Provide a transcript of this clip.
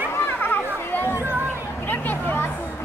Creo que se va a subir.